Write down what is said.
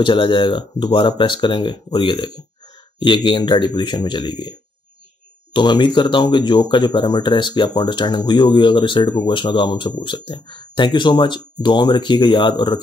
चला जाएगा। दोबारा प्रेस करेंगे और ये देखें, ये again ready position में चली गई है। तो मैं उम्मीद करता हूँ कि जोक का जो पैरामीटर है इसकी आपको अंडरस्टैंडिंग हुई होगी। अगर इस को क्वेश्चन हो तो आप हमसे पूछ सकते हैं। Thank you so much. दुआओं में रखिएगा याद और।